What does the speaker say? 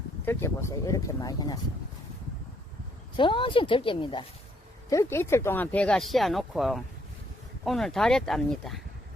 들깨 보세요. 이렇게 많이 해놨습니다. 전신 들깨입니다. 들깨 이틀 동안 배가 씌워놓고 오늘 달에 땁니다.